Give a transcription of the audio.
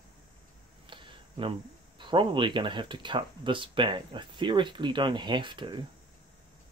And I'm probably going to have to cut this back. I theoretically don't have to.